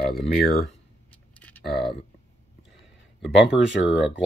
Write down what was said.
The mirror, the bumpers are